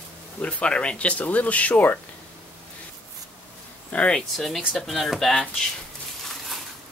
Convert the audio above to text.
Would have thought I ran just a little short. Alright, so I mixed up another batch.